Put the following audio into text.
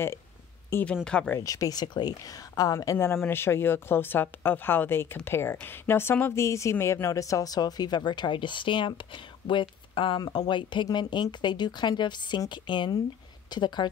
Even coverage, basically. And then I'm going to show you a close-up of how they compare. Now, some of these you may have noticed also if you've ever tried to stamp with a white pigment ink, they do kind of sink in to the card.